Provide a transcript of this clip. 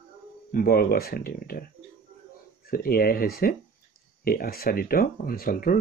বৰ্গ চেণ্টিমিটাৰ। এয়াই হৈছে এই আচ্ছাদিত অঞ্চলটোৰ।